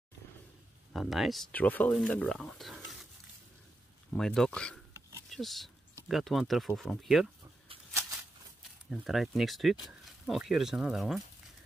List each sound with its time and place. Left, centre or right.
0.9 s speech: centre
4.1 s speech: centre
7.6 s a sound: right
8.9 s speech: centre